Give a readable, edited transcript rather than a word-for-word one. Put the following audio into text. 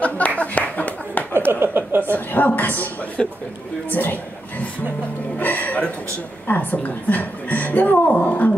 それはおかしい。ずるい。あれ特殊。ああ、そっか。でも。